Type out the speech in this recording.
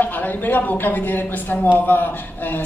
Alla Libreria Bocca a vedere questa nuova